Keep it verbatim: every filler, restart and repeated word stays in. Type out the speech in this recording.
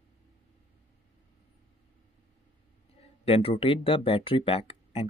Then rotate the battery pack and